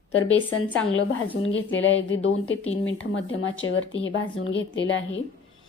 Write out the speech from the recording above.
तर बेसन चांगलं भाजून घेतलेलं आहे. अगदी 2 ते 3 मिनिटं मध्यम आचेवरती हे भाजून घेतलेलं आहे.